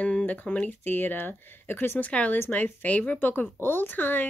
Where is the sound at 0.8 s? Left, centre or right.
Left.